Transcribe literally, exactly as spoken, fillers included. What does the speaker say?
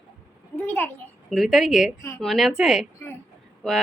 দুই তারিখে। দুই তারিখে? হ্যাঁ। মনে আছে? হ্যাঁ।